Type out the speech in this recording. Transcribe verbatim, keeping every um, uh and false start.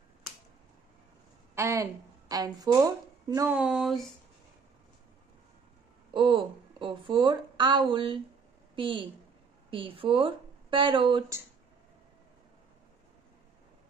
N, N for nose. O, O for owl. P, P for parrot.